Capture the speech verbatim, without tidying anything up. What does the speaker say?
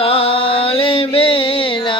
Bela.